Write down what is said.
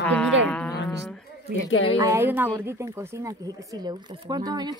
Mire, ahí hay una gordita en cocina que sí le gusta a su hermano. ¿Cuántos años?